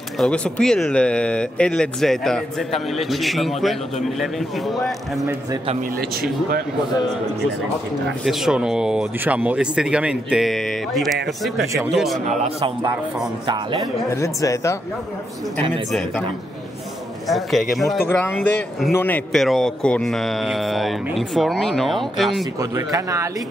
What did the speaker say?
Allora, questo qui è il LZ LZ 1500 modello 2022, MZ 1500 modello 2023. Che sono, diciamo, esteticamente diversi perché diciamo, torna la soundbar frontale. LZ, MZ. Ok, che è molto grande, non è però con beamforming, no? È un classico due canali.